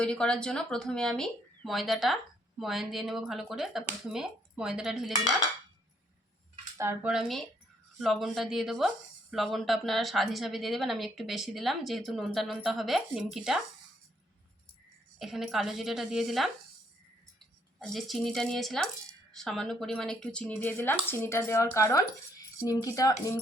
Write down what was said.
তৈরি করার জন্য প্রথমে আমি ময়দাটা ময়ান দিয়ে নেবো ভালো করে। তা প্রথমে ময়দাটা ঢেলে দিলাম, তারপর আমি লবণটা দিয়ে দেবো। লবণটা আপনারা স্বাদ হিসাবে দিয়ে দেবেন, আমি একটু বেশি দিলাম যেহেতু নোনতা নোনতা হবে নিমকিটা। এখানে কালো জিরেটা দিয়ে দিলাম, আর যে চিনিটা নিয়েছিলাম সামান্য পরিমাণে একটু চিনি দিয়ে দিলাম। চিনিটা দেওয়ার কারণ নিমকিটা।